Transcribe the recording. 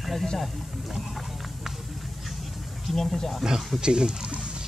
ខ្ញុំទេចា ជឿ។